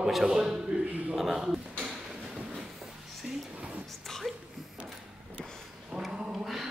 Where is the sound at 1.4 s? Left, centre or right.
Centre.